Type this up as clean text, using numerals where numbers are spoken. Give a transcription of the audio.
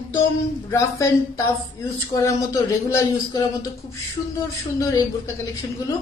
একদম rough and tough use করার মতো, রেগুলার ইউজ করার মতো খুব সুন্দর সুন্দর এই বোরকা কালেকশনগুলো।